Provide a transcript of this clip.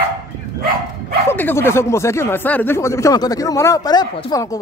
O que que aconteceu com você aqui, não? É sério? Deixa eu fazer uma coisa aqui, na moral, peraí, pô. Deixa eu falar uma coisa.